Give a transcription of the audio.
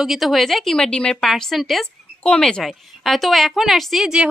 স্থগিত হয়ে যায় কিংবা ডিমের পার্সেন্টেজ কমে যায়। তো এখন আসছি যে